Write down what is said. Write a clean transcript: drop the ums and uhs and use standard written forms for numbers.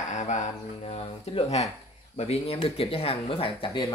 Và chất lượng hàng, bởi vì anh em được kiểm tra hàng mới phải trả tiền.